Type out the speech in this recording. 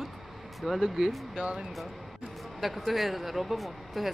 Duolingo. Duolingo. Так, то робимо. То.